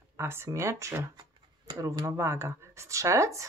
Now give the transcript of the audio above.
As mieczy. Równowaga. Strzelec?